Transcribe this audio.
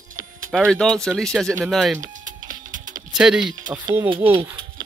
Barry Dancer, at least he has it in the name. Teddy, a former wolf.